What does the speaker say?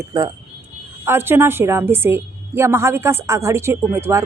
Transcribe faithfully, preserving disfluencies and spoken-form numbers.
अर्चना श्रीराम भिसे या महाविकास आघाडीचे उमेदवार.